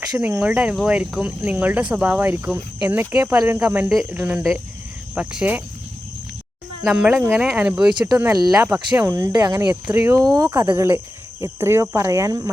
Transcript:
പക്ഷെ നിങ്ങളുടെ അനുഭവമായിരിക്കും, നിങ്ങളുടെ സ്വഭാവമായിരിക്കും എന്നൊക്കെ പലരും കമൻറ്റ് ഇടുന്നുണ്ട്. പക്ഷേ നമ്മളിങ്ങനെ അനുഭവിച്ചിട്ടൊന്നല്ല, പക്ഷേ ഉണ്ട് അങ്ങനെ എത്രയോ കഥകൾ, എത്രയോ പറയാൻ.